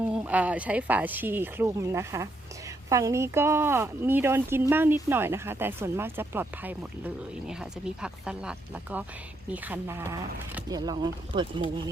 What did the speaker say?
ใช้ฝาชีคลุมนะคะ ฝั่งนี้ก็มีโดนกินบ้างนิดหน่อยนะคะ แต่ส่วนมากจะปลอดภัยหมดเลยเนี่ยค่ะ จะมีผักสลัดแล้วก็มีคะน้า เดี๋ยวลองเปิดมุง